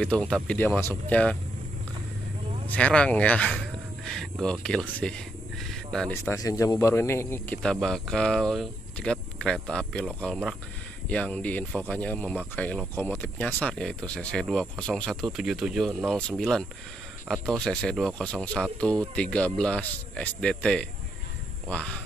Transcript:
Bitung, tapi dia masuknya Serang ya. Gokil sih. Nah, di stasiun Jambu Baru ini kita bakal cegat kereta api lokal Merak yang diinfokannya memakai lokomotif nyasar, yaitu CC2017709 atau CC20113 SDT. Wah,